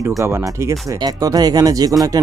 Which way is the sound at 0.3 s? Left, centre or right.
Right.